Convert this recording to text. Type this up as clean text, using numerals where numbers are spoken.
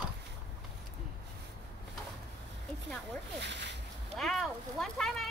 It's not working. Wow, the one time I